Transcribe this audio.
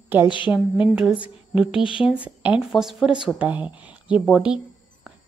Calcium, minerals, nutritions and phosphorus होता है। ये बॉडी।